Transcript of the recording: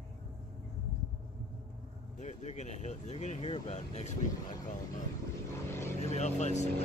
They're gonna hear about it next week when I call them up. Maybe I'll find somebody.